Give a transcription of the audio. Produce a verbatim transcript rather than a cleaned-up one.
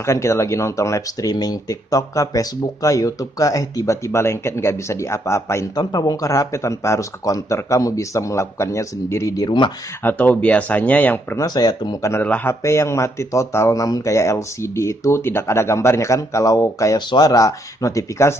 Kan kita lagi nonton live streaming TikTok kah, Facebook kah, YouTube kah, eh tiba-tiba lengket nggak bisa diapa-apain tanpa bongkar H P, tanpa harus ke counter, kamu bisa melakukannya sendiri di rumah. Atau biasanya yang pernah saya temukan adalah H P yang mati total, namun kayak L C D itu tidak ada gambarnya kan, kalau kayak suara, notifikasi.